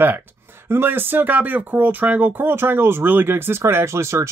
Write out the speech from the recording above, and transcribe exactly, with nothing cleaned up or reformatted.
Effect. And then play a single copy of Coral Triangle. Coral Triangle is really good because this card actually searches.